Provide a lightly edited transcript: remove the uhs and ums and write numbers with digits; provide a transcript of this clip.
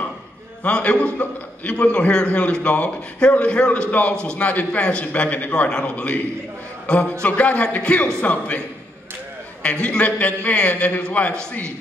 Huh? It wasn't no hairless dog. Hairless dogs was not in fashion back in the garden, I don't believe. So God had to kill something. And he let that man and his wife see.